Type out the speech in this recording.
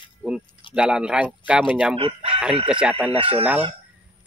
Dalam rangka menyambut Hari Kesehatan Nasional.